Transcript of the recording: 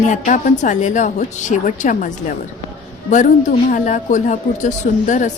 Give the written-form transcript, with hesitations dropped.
आणि आता आपण चाललेलो आहोत शेवटच्या मजल्यावर. वरून तुम्हाला कोल्हापूरचं सुंदर असं.